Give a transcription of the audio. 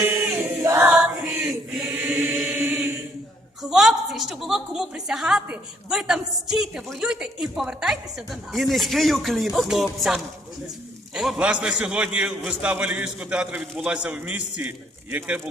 Як ріки. Хлопці, що було кому присягати, ви там стійте, воюйте і повертайтеся до нас. І низький уклін хлопцям. Власне, сьогодні вистава Львівського театру відбулася в місті, яке було.